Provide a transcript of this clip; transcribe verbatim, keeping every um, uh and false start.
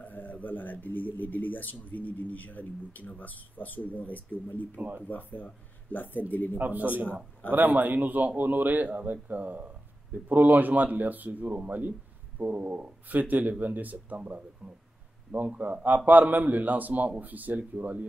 Euh, voilà, la délé- les délégations venues du Niger et du Burkina Faso vont rester au Mali pour Ouais. pouvoir faire la fête de l'indépendance. Absolument. Vraiment, ils nous ont honorés avec euh, le prolongement de leur séjour au Mali pour fêter le vingt-deux septembre avec nous. Donc, euh, à part même le lancement officiel qui aura lieu.